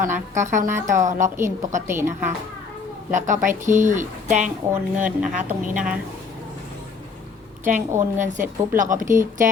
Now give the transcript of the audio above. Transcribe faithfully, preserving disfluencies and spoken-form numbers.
นะก็เข้าหน้าจอล็อกอินปกตินะคะ แล้วก็ไปที่แจ้งโอนเงินนะคะ ตรงนี้นะคะ แจ้งโอนเงินเสร็จปุ๊บเราก็ไปที่แจ้ง